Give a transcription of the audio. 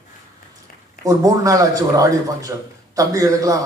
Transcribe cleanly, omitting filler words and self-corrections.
ஒரு 3 நாள் ஆச்சு ஒரு ஆடியோ ஃபங்க்ஷன். தம்பிகளுக்கெல்லாம்.